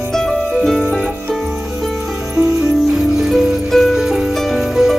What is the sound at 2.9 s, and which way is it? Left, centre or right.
Music, centre.